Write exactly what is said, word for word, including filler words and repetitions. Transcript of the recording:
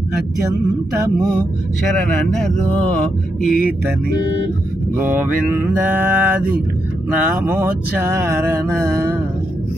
అత్యంతము శరణనరో ఈతని గోవిందాది నామోచ్చారణ.